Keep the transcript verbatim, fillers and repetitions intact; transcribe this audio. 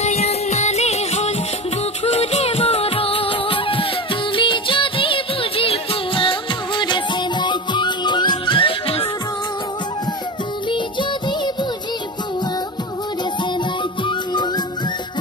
মানে হ'ল বুকুৰে মৰম, তুমি যদি বুজি পোৱা মোৰ চেনাইটি, তুমি যদি বুজি পোৱা মোৰ চেনাইটি।